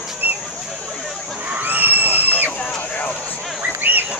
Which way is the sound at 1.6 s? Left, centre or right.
Right.